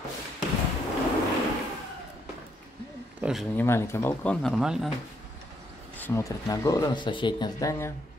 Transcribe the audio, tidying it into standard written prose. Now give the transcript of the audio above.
Тоже не маленький балкон, нормально. Смотрит на гору, на соседнее здание.